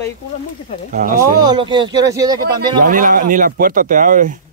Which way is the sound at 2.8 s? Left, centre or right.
Right.